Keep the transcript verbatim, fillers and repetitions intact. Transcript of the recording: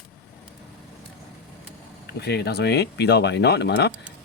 Okay ဒါဆိုရင်ပြီးတော့ပါပြီနော်ဒီမှာနော်။